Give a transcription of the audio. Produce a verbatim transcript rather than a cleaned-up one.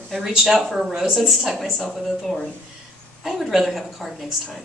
I reached out for a rose and stuck myself with a thorn. I would rather have a card next time.